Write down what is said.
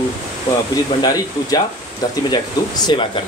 पूजित भंडारी, तू जा, धरती में जाके तू सेवा कर।